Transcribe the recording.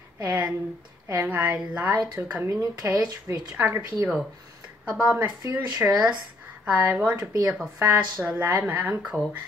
And I like to communicate with other people. About my futures, I want to be a professor like my uncle.